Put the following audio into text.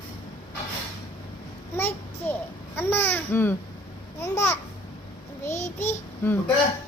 അമ്മ. എന്താ ബേബി?